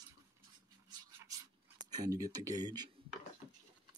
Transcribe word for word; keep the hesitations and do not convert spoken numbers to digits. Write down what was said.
And you get the gauge.